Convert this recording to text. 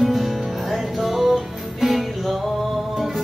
I don't belong.